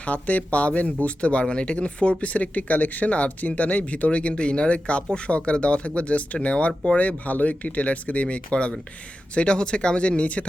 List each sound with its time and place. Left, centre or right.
0.0 s speech: left